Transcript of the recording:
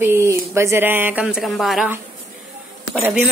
अभी बज रहे हैं कम से कम 12 और अभी मैं।